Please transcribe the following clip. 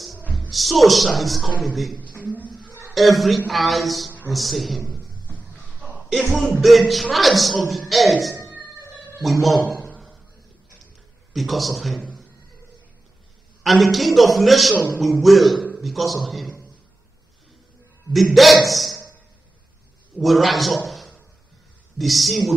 So shall his coming be. Every eyes will see him. Even the tribes of the earth will mourn because of him. And the king of nations will wail because of him. The dead will rise up. The sea will